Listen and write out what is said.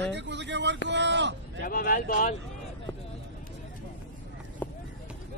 Well ball.